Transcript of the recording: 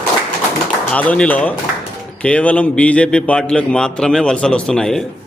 ఆదోనిలో కేవలం బీజేపీ పార్టీలకు మాత్రమే వలసలు వస్తున్నాయి.